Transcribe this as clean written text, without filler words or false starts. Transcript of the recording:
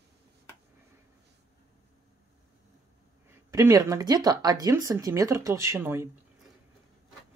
Примерно где-то 1 сантиметр толщиной.